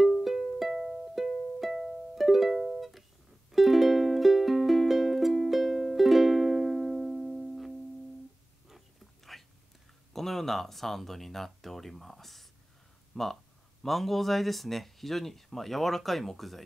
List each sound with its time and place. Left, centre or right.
0.2 s music: centre
2.5 s music: centre
3.5 s music: centre
8.6 s a sound: centre
10.1 s speech: centre